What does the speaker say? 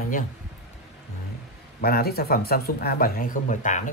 Nhé. Đấy. Bạn nào thích sản phẩm Samsung A7 2018.